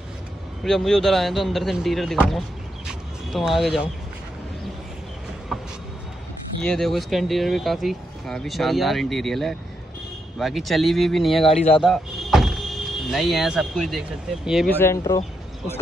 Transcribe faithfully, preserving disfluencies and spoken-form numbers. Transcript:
जब मुझे उधर आए तो अंदर से इंटीरियर दिखाऊंगा, तुम आगे जाओ। ये देखो इसका इंटीरियर भी काफ़ी काफ़ी शानदार इंटीरियर है। बाकी चली हुई भी नहीं है गाड़ी ज़्यादा, नहीं है, सब कुछ देख सकते हैं। ये भी सेंट्रो।